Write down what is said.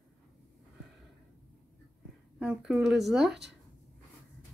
How cool is that?